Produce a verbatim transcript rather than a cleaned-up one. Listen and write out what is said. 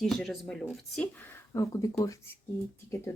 Тій же розмальовці кубіковській, тільки тут.